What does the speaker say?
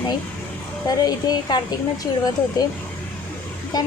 नाही. तर इथे कार्तिकनं चिडवत होते. त्या.